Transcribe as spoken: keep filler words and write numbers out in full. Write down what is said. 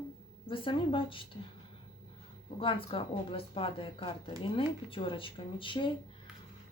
Ви самі бачите. Луганська область, падає карта війни, п'ятерочка мечей.